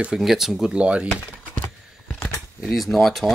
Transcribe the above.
If we can get some good light here. It is night time.